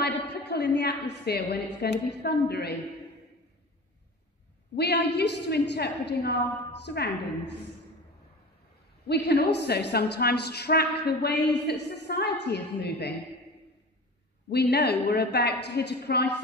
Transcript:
By the prickle in the atmosphere when it's going to be thundery. We are used to interpreting our surroundings. We can also sometimes track the ways that society is moving. We know we're about to hit a crisis.